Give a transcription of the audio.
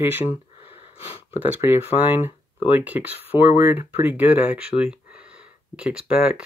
But that's pretty fine. The leg kicks forward pretty good actually. It kicks back.